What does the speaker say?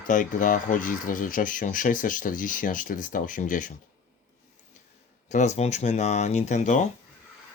Tutaj gra chodzi z rozdzielczością 640 na 480. Teraz włączmy na Nintendo.